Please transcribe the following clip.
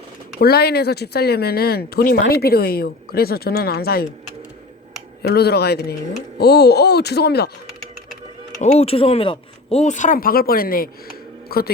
온라인에서 집 살려면은 돈이 많이 필요해요. 그래서 저는 안 사요. 여기로 들어가야 되네요. 오, 죄송합니다. 오, 죄송합니다. 오, 사람 박을 뻔했네. 그것도.